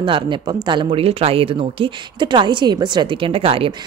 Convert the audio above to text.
അറിഞ്ഞപ്പം തലമുടിയിൽ try ചെയ്ത് നോക്കി. ഇത് ട്രൈ ചെയ്യുമ്പോൾ ശ്രദ്ധിക്കേണ്ട കാര്യം,